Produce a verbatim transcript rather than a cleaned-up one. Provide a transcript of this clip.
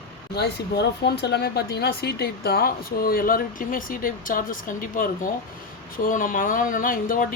Guys, இப்போ வர phones எல்லாமே பார்த்தீங்கன்னா சி டைப் தான். ஸோ எல்லார் வீட்லேயுமே C type chargers கண்டிப்பாக இருக்கும். ஸோ நம்ம அதனால் என்னென்னா இந்த வாட்டி.